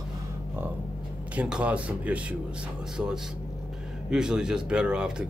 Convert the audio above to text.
can cause some issues. So it's usually just better off to